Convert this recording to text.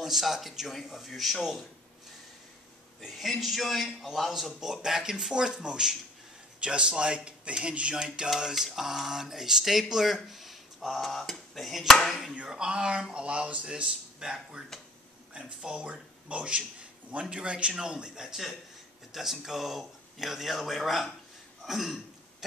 And socket joint of your shoulder. The hinge joint allows a back and forth motion, just like the hinge joint does on a stapler. The hinge joint in your arm allows this backward and forward motion. One direction only, that's it. It doesn't go, the other way around.